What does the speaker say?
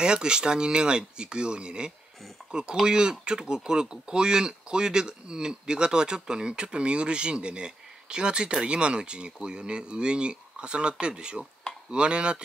早く下に根が行くようにね、これこういう、ちょっとこれ、こういう出方はちょっとね、ちょっと見苦しいんでね、気がついたら今のうちにこういうね、上に重なってるでしょ。上根になって。